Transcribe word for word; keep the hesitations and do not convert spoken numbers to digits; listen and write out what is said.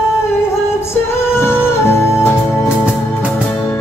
合唱。